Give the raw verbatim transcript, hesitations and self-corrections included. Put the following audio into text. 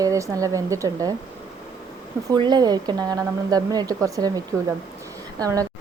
ഏകദേശം നല്ല വെന്തിട്ടുണ്ട്. ഫുള്ള് വേവിക്കണം, കാരണം നമ്മൾ ദമ്മിലിട്ട് കുറച്ച് നേരം വെക്കുമല്ലോ നമ്മൾ.